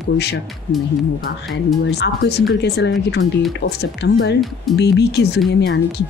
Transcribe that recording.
कोई शक नहीं होगा। खैर व्यूअर्स, आपको ये सुनकर कैसा लगा कि 28 ऑफ सितंबर बेबी की इस दुनिया में आने की